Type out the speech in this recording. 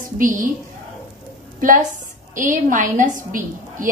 B plus A minus B.